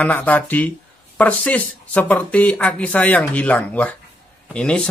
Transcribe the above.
Anak tadi persis seperti Akisa yang hilang. Wah, ini.